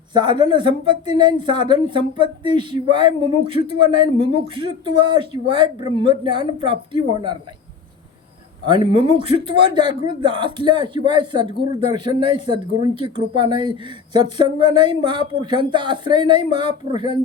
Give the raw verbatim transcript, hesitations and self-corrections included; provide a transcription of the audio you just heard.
साधन संपत्ती नाही, साधन संपत्तीशिवाय मुमुक्षुत्व नाही, मुमुक्षुत्वाशिवाय ब्रह्मज्ञान प्राप्ती होणार नाही. आणि मुमुक्षुत्व जागृत असल्याशिवाय सद्गुरू दर्शन नाही, सद्गुरूंची कृपा नाही, सत्संग नाही, महापुरुषांचा आश्रय नाही, महापुरुषांचा.